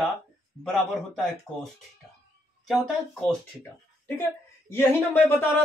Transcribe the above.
बराबर होता है कॉस थीटा। क्या होता है? कॉस थीटा, ठीक है। यही ना मैं बता रहा।